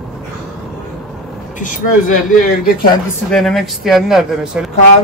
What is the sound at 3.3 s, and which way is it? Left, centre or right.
Speech, centre.